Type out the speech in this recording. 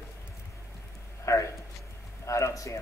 All right. I don't see him.